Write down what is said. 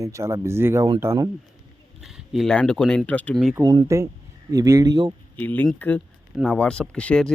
నేను చాలా బిజీగా ఉంటాను. ఈ ల్యాండ్ కొనే ఇంట్రెస్ట్ మీకు ఉంటే ఈ వీడియో, ఈ లింక్ నా వాట్సాప్కి షేర్.